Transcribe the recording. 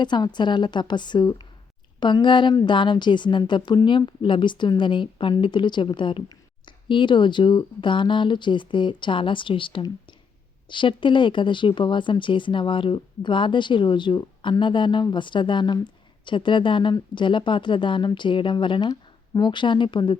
సంవత్సరాల తపస్సు, బంగారం దానం చేసినంత పుణ్యం లభిస్తుందని పండితులు చెబుతారు. ఈరోజు దానాలు చేస్తే చాలా శ్రేష్టం. షట్తిల ఏకాదశి ఉపవాసం చేసిన వారు ద్వాదశి రోజు అన్నదానం, వస్త్రదానం, ఛత్రదానం, జలపాత్రదానం చేయడం వలన మోక్షాన్ని పొందుతారు.